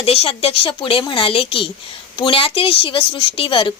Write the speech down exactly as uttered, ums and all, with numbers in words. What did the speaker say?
प्रदेशाध्यक्ष पुढे म्हणाले की, पुण्यातील शिवसृष्टीवर.